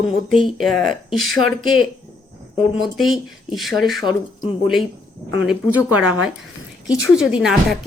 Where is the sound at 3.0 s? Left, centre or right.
Centre.